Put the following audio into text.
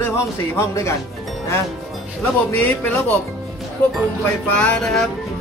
ด้วยห้อง 4 ห้องด้วยกันนะ ระบบนี้เป็นระบบควบคุมไฟฟ้านะครับ